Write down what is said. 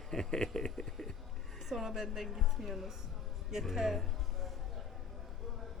Sonra benden gitmiyorsunuz. Yeter.